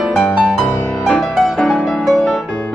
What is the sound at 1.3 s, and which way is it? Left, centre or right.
Music, centre.